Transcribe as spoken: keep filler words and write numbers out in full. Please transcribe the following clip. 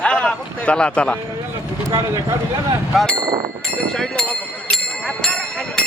चला चला.